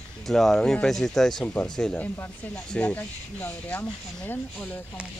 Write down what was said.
Claro, a mí me parece que está eso en parcela. En parcela. Sí. ¿Y acá lo agregamos también o lo dejamos?